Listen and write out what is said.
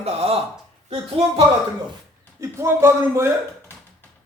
한다. 그 구원파 같은 거. 이 구원파들은 뭐예요?